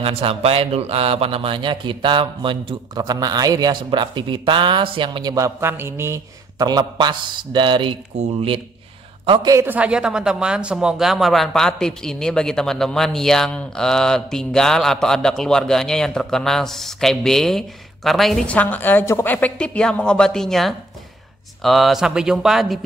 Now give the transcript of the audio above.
Jangan sampai apa namanya kita terkena air ya, beraktivitas yang menyebabkan ini terlepas dari kulit. Oke, itu saja teman-teman. Semoga bermanfaat tips ini bagi teman-teman yang tinggal atau ada keluarganya yang terkena scabies, karena ini cukup efektif ya mengobatinya. Sampai jumpa di